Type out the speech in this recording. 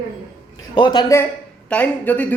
ও তাহলে তাই যদি।